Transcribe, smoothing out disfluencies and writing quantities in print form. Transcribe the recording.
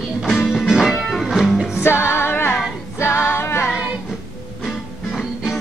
It's alright, it's alright.